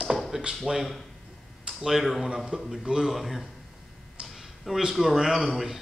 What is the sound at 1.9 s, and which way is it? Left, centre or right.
Speech, centre.